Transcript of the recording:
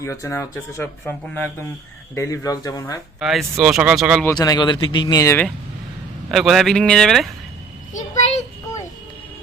কি হচ্ছে না হচ্ছে আজকে সব সম্পূর্ণ একদম ডেইলি ব্লগ যেমন হয়। গাইস, ও সকাল সকাল বলছে নাকি ওদের পিকনিক নিয়ে যাবে। এই, কোথায় পিকনিক নিয়ে যাবে রে? শিববাড়ি স্কুল।